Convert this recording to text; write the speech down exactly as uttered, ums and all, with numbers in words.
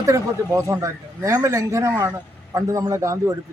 കുറിച്ച് ബോധം ഉണ്ടായിരിക്കണം. നിയമലംഘനമാണ് പണ്ട് നമ്മളെ ഗാന്ധി പഠിപ്പിച്ചത്.